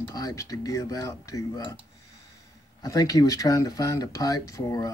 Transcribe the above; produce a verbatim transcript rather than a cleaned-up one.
Pipes to give out to, uh, I think he was trying to find a pipe for uh,